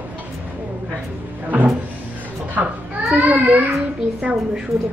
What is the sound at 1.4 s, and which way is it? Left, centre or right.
A woman's voice, right.